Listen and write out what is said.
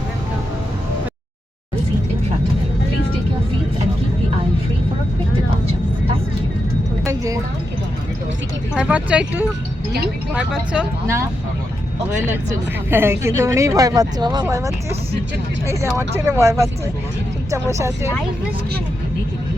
Seat in front of you. Please take your seats and keep the aisle free for a quick departure. Thank you. এই যে ভয় পাচ্ছ একটু? ভয় পাচ্ছ? না, ভয় লাগছে না। হ্যাঁ, কিন্তু উনিই ভয় পাচ্ছে। বাবা, ভয় পাচ্ছিস? এই যে আমার ছেলে ভয় পাচ্ছে, চুপচাপ বসে আছে।